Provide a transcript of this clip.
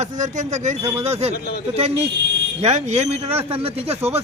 असं जर त्यांचा गैरसमज असेल तर त्यांनी हे मीटर असताना तिच्यासोबत.